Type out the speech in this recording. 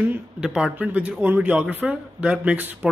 Department with your own videographer, that makes